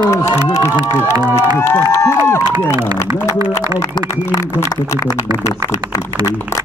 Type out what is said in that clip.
Represented by Christoph Koenig, member of the team, competitor number 63.